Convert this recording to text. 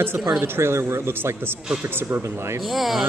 That's the part of the trailer where it looks like this perfect suburban life. Yeah.